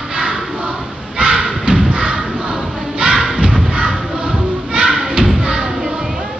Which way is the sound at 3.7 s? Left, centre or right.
Right.